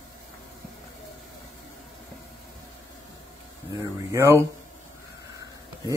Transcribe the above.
There we go.